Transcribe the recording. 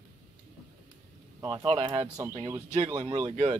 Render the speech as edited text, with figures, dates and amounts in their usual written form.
Oh, I thought I had something. It was jiggling really good.